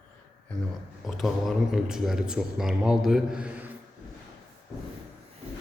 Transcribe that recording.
Yəni otaqların ölçüləri çox normaldır.